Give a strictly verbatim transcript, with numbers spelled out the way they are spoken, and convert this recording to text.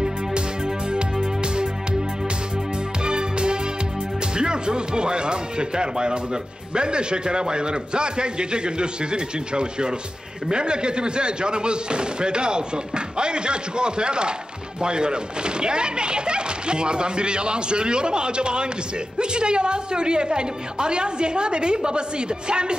Biliyorsunuz bu bayram şeker bayramıdır. Ben de şekere bayılırım. Zaten gece gündüz sizin için çalışıyoruz. Memleketimize canımız feda olsun. Ayrıca çikolataya da bayılırım. Yeter be yeter! Bunlardan biri yalan söylüyor ama acaba hangisi? Üçü de yalan söylüyor efendim. Arayan Zehra bebeğin babasıydı. Sen bize